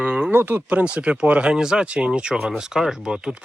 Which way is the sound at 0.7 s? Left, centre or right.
Right.